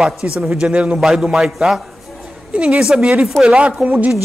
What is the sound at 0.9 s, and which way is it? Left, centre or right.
Speech, centre.